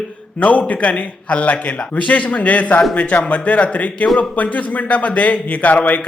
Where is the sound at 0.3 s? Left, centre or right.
Left.